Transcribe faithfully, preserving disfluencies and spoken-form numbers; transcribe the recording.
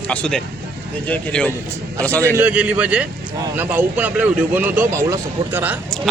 असू दे. एन्जॉय केली पाहिजे. प्रसाद. एन्जॉय केली पाहिजे ना. भाऊ पण आपला व्हिडिओ बनवतो, भाऊला सपोर्ट करा.